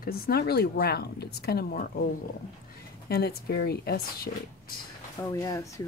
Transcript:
Because it's not really round, it's kind of more oval. And it's very S-shaped. Oh yes, you're